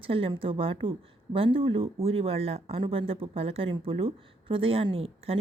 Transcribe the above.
వాత్సల్యంతో బాటు బంధువులు, ఊరివాళ్ల అనుబంధపు పలకరింపులు హృదయాన్ని.